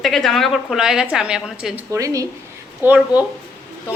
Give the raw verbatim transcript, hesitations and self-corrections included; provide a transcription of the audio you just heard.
থেকে জামা কাপড় খোলা হয়ে গেছে, আমি এখনও চেঞ্জ করিনি, করবো।